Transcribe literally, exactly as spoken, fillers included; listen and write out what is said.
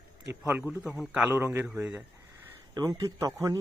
এই ফলগুলো তখন কালো রঙের হয়ে যায় এবং ঠিক তখনই।